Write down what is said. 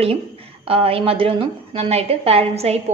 പുളിയും ഈ മധുരമൊന്നും നന്നായിട്ട് ബാലൻസായി.